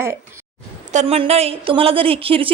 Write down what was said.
आहे. तर मंडळी, तुम्हाला जर ही खीरची